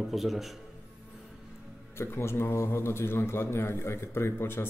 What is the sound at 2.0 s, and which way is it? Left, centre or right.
A man's voice, left.